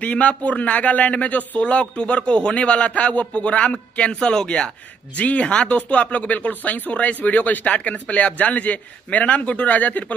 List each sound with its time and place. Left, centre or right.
0.0 s speech: left
5.1 s speech: left